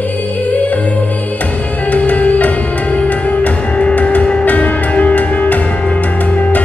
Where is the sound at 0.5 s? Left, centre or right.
Left.